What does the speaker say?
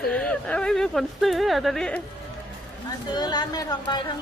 ไม่มีคนซื้ออะตอนนี้ มาซื้อร้านแม่ทองใบทั้ง